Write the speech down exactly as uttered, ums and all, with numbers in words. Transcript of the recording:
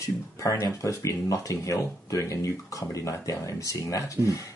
Apparently I'm supposed to be in Notting Hill doing a new comedy night there. I'm seeing that. Mm.